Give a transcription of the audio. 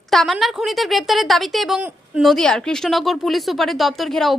তামান্নার খুনিদের গ্রেপ্তারের দাবিতে এবং নদিয়ার কৃষ্ণনগর পুলিশ সুপারের দপ্তর ঘেরাও।